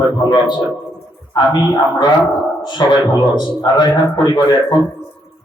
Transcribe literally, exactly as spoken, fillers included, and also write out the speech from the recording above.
ভালো আছেন। আমি, আমরা সবাই ভালো আছি। আর রায়হান পরিবারে এখন।